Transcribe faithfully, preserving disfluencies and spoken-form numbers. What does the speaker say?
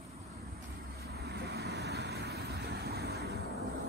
(no speech)